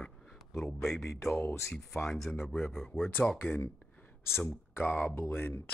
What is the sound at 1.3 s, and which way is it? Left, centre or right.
Speech, left.